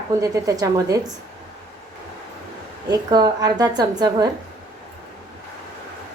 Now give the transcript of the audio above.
टाकून देते त्याच्यामध्येच एक अर्धा चमचाभर.